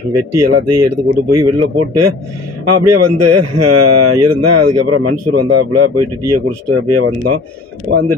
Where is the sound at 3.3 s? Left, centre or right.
Right.